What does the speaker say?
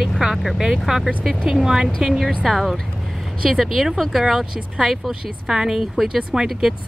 Crocker. Betty Crocker's 15-1, 10 years old. She's a beautiful girl. She's playful. She's funny. We just wanted to get